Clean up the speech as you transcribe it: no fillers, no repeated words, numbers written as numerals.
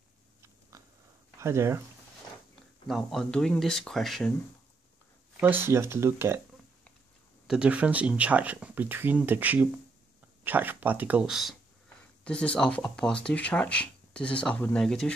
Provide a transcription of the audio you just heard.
Hi there. Now on doing this question, first you have to look at the difference in charge between the three charged particles. This is of a positive charge, this is of a negative